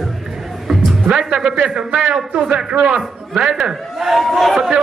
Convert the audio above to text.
Знаете такую песню Nail to the Cross? Знаете?